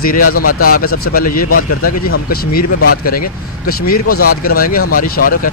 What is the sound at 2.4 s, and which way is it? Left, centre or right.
Speech, left.